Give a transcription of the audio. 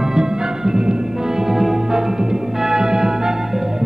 (no speech)